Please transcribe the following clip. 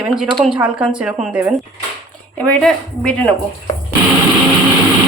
দেবেন, যেরকম ঝাল খান সেরকম দেবেন। এবার এটা বেটে নেবো।